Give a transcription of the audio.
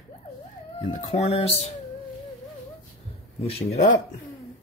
In the corners, mushing it up.